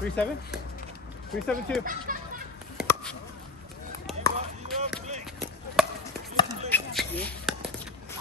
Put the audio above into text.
3-7? 3-7-2.